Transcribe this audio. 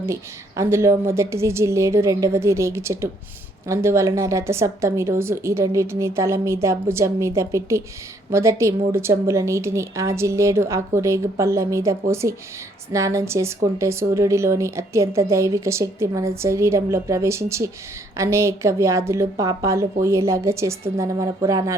అందులో మొదటిది జిల్లేడు, రెండవది రేగి చెట్టు. అందువలన రథసప్తమి రోజు ఈ రెండింటిని తల మీద, భుజం మీద పెట్టి మొదటి 3 చెంబుల నీటిని ఆ జిల్లేడు ఆకు రేగుపళ్ళ మీద పోసి స్నానం చేసుకుంటే సూర్యుడిలోని అత్యంత దైవిక శక్తి మన శరీరంలో ప్రవేశించి అనేక వ్యాధులు, పాపాలు పోయేలాగా చేస్తుందని మన పురాణాలు.